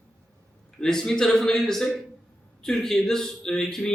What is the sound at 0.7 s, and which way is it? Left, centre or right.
Speech, centre.